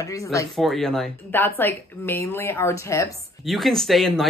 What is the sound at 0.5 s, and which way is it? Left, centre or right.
A woman's voice, centre.